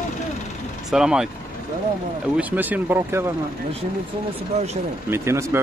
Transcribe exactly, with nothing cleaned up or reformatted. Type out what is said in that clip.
السلام عليكم. السلام عليكم. واش ماشي مبروك هذا؟ ماشي مئتين وسبعة وعشرين. مئتين وسبعة.